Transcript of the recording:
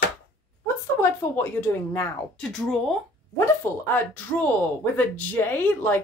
What's the word for what you're doing now? To draw? Wonderful. Draw with a J, like